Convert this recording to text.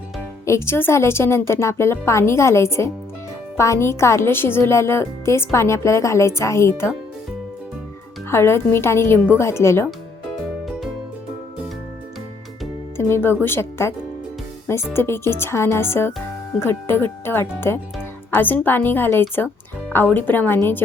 एकजीव झाल्याच्या नंतर ना आपल्याला पाणी घालायचं आहे. पाणी कारलं शिजवलेलं तेच पाणी आपल्याला घालायचं आहे इथं. हळद, मीठ आणि लिंबू घातलेलं तुम्ही बघू शकतात. मस्तपैकी छान असं घट्ट घट्ट वाटतंय. अजून पाणी घालायचं आवडीप्रमाणे.